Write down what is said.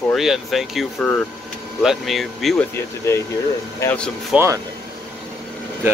For you, and thank you for letting me be with you today here and have some fun.